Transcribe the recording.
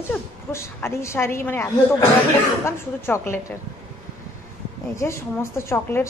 পুরো সারি সারি, মানে এত বড় একটা দোকান শুধু চকলেটের। এই যে সমস্ত চকলেট।